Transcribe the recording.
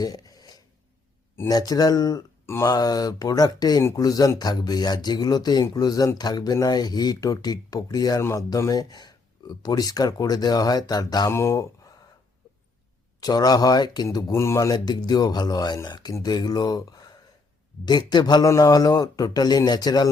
Natural প্রোডাক্টে inclusion থাকবেই, আর যেগুলোতে ইনক্লুশন থাকবে না, হিট ও ট্রিট প্রক্রিয়ার মাধ্যমে পরিষ্কার করে দেওয়া হয়, তার দামও চড়া হয়, কিন্তু গুণমানের দিক দিয়েও ভালো হয় না। কিন্তু এগুলো দেখতে ভালো না হলেও টোটালি ন্যাচারাল।